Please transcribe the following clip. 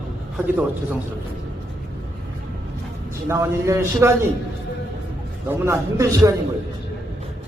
하기도 죄송스럽습니다. 지나온 1년의 시간이 너무나 힘든 시간인 거예요.